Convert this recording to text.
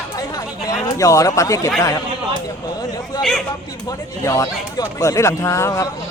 หยอดแล้วปาเต้เก็บได้ครับ หยอดเปิดด้วยหลังเท้าครับ